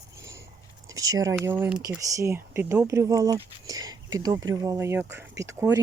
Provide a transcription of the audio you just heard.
Вчора ялинки всі підобрювала. Підобрювала як під корінь.